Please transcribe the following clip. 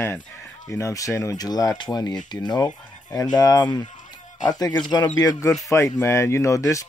You know what I'm saying, on July 20th, you know. And I think it's going to be a good fight, man. You know, this